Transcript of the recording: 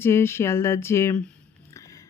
যে শিয়ালদার যে।